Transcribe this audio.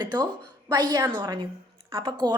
എടുത്തോ വയ്യാന്ന് പറഞ്ഞു. അപ്പം.